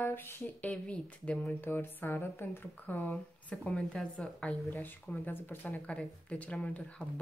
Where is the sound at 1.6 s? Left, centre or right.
Left.